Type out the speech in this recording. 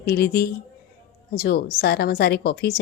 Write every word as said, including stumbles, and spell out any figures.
પી લીધી. જો, સારામાં સારી કોફી છે.